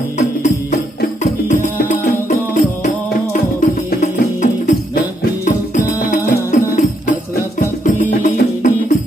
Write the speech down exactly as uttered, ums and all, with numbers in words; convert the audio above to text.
Ya gharami Nabi kana asla takwini.